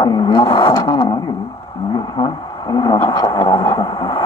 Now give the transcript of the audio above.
You for free and audio in real time, and you can also check out all the stuff.